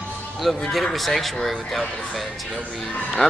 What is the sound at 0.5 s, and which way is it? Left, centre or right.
Speech, centre.